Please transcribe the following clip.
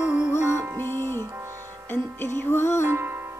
Want me, and if you want.